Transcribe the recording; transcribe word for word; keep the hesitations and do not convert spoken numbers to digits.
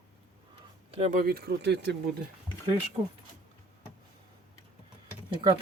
Треба відкрутити буде кришку, яка.